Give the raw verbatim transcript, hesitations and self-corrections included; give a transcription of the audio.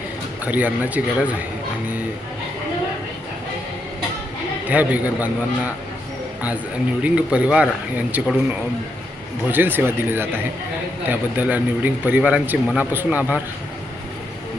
खरी अन्नाची गरज आहे आणि त्या बेघर बांधवांना आज निवडिंग परिवार यांच्याकडून अ, भोजन सेवा दिली जात आहे. त्याबद्दल निवडिंग परिवारांचे मनापासून आभार.